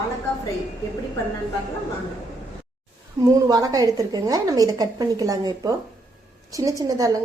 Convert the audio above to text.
வாழைக்காய் ஃப்ரை எப்படி பண்ணலான்னு பார்க்கலாம் வாங்க. 3 வாழைக்காய் எடுத்துருக்கேங்க. நம்ம இதை கட் பண்ணிக்கலாங்க. இப்போ சின்ன சின்னதாக இல்லைங்க.